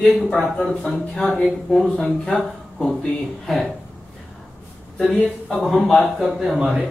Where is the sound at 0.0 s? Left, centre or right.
Centre.